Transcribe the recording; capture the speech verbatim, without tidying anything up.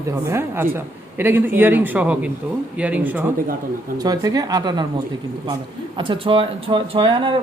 হবে। হ্যাঁ, আচ্ছা, এটা কিন্তু ইয়ারিং সহ, কিন্তু ইয়ারিং সহ। ছয় থেকে আট আনা। ছয় থেকে আট আনার মধ্যে কিন্তু পাবেন। আচ্ছা, ছয় ছয় ছয় আনার।